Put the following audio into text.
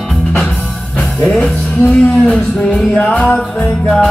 Excuse me, I think I.